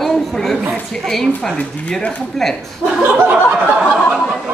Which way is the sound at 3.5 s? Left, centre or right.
Centre.